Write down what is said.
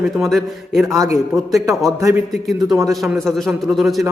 আমি তোমাদের এর আগে প্রত্যেকটা অধ্যায় ভিত্তিক কিন্তু তোমাদের সামনে সাজেশন তুলে ধরেছিলাম।